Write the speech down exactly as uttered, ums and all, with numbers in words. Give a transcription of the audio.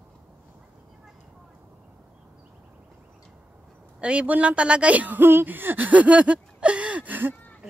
Ribbon lang talaga yung...